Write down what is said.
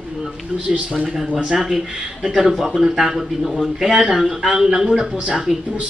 Mga producers pa nagagawa sa akin. Nagkaroon po ako ng takot din noon. Kaya lang, ang nanguna po sa aking puso,